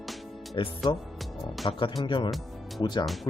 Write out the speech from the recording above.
애써 바깥 환경을 보지 않고.